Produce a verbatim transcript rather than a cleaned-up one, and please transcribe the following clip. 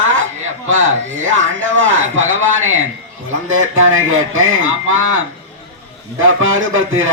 ஏ அப்பா. ஏ ஆண்டவா. பகவானே. குழந்தையத்தானே கேட்டேன். ஆமா. இந்த பாரு பத்திர.